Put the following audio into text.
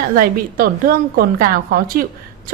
Dạ dày bị tổn thương, cồn cào, khó chịu.